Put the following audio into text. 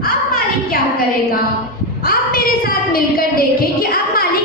अब मालिक क्या करेगा? आप मेरे साथ मिलकर देखें कि अब मालिक।